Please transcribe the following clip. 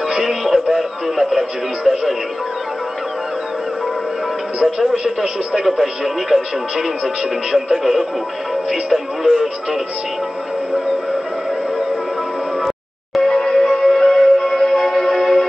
Film oparty na prawdziwym zdarzeniu. Zaczęło się to 6 października 1970 roku w Istambule w Turcji.